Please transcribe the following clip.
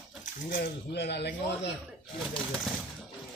পুরা লেঙ্গা বাজার।